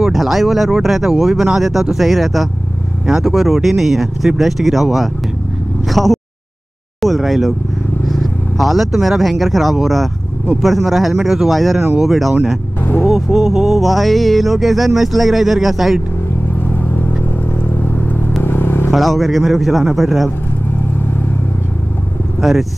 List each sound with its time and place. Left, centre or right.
0.0 s music: centre
5.9 s speech: centre
10.6 s music: centre
17.8 s vehicle: left
18.9 s music: centre
22.4 s speech: centre